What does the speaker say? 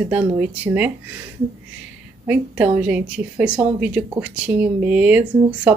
Da noite, né? Então, gente, foi só um vídeo curtinho mesmo, só.